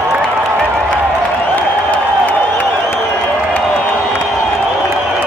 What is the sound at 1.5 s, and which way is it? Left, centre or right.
Applause, left.